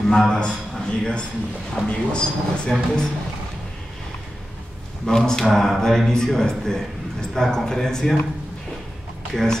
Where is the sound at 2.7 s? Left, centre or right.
Centre.